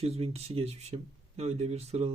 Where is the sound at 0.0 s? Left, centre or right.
Right.